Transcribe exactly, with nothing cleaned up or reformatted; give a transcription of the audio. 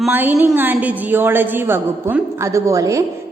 Mining and geology വകുപ്പും അതുപോലെ.